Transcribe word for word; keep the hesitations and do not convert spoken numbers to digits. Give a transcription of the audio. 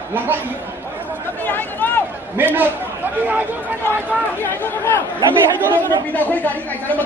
ꯂꯝꯕꯤ main road ꯂꯝꯕꯤ ꯍꯥꯏꯗꯣꯛ꯫ ꯒꯥꯔꯤ।